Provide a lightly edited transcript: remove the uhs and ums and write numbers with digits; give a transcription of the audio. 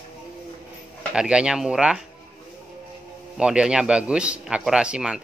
Harganya murah, modelnya bagus, akurasi mantap.